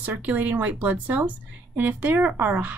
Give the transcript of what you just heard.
Circulating white blood cells, and if there are a